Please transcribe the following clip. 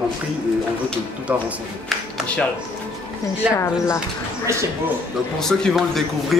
Compris et on veut que tout avance. Inch'Allah. Inch'Allah. Donc pour ceux qui vont le découvrir,